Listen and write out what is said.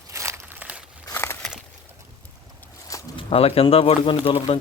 అలా కింద పడుకొని దులపడం.